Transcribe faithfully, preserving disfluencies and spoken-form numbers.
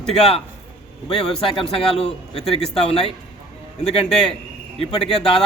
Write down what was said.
పూర్తిగా ఉభయ వ్యవసాయ సంఘాలు వ్యతిరేకిస్తూ ఉన్నాయి. ఎందుకంటే ఇప్పటికే దాదాపు.